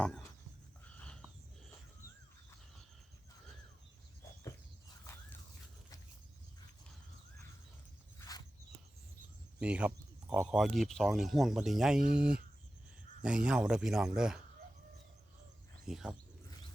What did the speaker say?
นี่ครับกข22นี่ห่วงบันไดใหญ่ ใหญ่เง่าเด้อพี่น้องเด้อ นี่ครับ